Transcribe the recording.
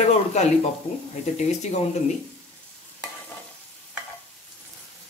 ఉడకాలి పప్పు, అయితే టేస్టీగా ఉంటుంది.